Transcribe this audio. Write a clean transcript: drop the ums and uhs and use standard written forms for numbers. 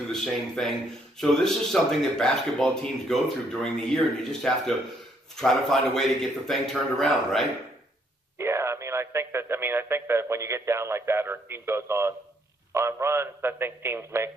The same thing. So this is something that basketball teams go through during the year, and you just have to try to find a way to get the thing turned around, right? Yeah, I mean, I think that when you get down like that or a team goes on runs, I think teams make